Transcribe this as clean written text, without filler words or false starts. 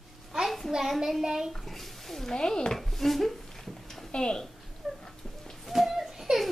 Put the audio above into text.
I lemonade. Me. Mm-hmm. Hey.